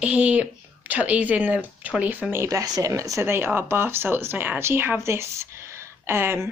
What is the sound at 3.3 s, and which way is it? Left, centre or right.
Speech, right.